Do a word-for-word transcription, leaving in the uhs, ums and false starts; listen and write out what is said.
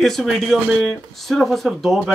इस वीडियो में सिर्फ और सिर्फ दो।